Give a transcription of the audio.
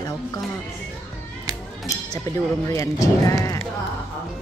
แล้วก็ จะไปดูโรงเรียนที่แรก